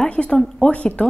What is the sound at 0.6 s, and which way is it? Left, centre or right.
Speech, left.